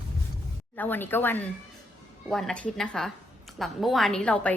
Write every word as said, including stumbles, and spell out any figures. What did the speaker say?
แล้ววันนี้ก็วันวันอาทิตย์นะคะ หลังเมื่อวานนี้เราไป